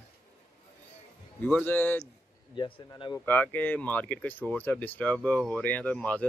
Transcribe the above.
Viewers, जैसे मैंने आपको कहा कि मार्केट के शोर से अब डिस्टर्ब हो रहे हैं, तो माज़रत।